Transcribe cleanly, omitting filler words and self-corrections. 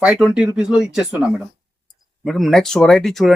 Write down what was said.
520 rupees లో ఇచ్చేస్తున్నా madam. Madam, next variety చూడండి.